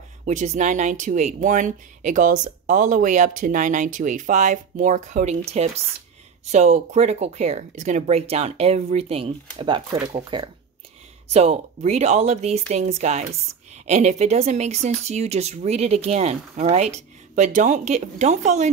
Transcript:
which is 99281. It goes all the way up to 99285, more coding tips. So critical care is going to break down everything about critical care. So read all of these things, guys. And if it doesn't make sense to you, just read it again, all right? But don't fall